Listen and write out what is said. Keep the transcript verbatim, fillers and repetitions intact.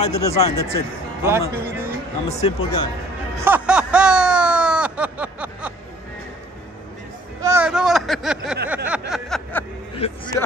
The design, that's it. I'm a, Black P V D. I'm a simple guy. Eh, no.